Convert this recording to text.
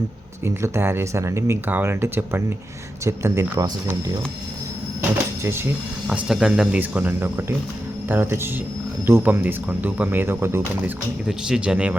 ఇంట్లో తయారు చేశానండి. మీకు కావాలంటే చెప్పండి, చెప్తాను దీని ప్రాసెస్ ఏంటియో. నెక్స్ట్ వచ్చేసి అష్టగంధం తీసుకోనండి ఒకటి. తర్వాత వచ్చేసి ధూపం తీసుకోండి. ధూపం ఏదో ఒక ధూపం తీసుకోండి. ఇది వచ్చేసి జనేవ్.